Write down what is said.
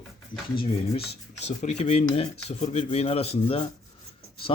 İkinci beynimiz 02 beyinle 01 beyin arasında.